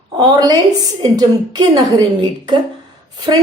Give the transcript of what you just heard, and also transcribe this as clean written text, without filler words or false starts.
ஆர்லேன்ஸ் என்ற முக்கிய நகரை மீட்க.